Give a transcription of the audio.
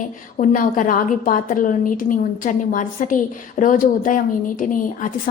ఉన్న ఒక రాగి పాత్రలో నీటిని ఉంచండి. మరుసటి రోజు ఉదయం ఈ నీటిని అతి